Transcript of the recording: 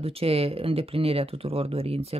Aduce îndeplinirea tuturor dorințelor.